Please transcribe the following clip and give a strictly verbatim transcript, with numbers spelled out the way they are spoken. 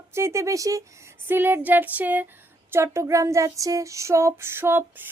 সবচেয়ে বেশি সিলেট যাচ্ছে, চট্টগ্রাম যাচ্ছে, সব সব।